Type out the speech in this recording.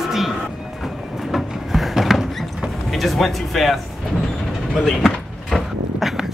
It just went too fast. Milady.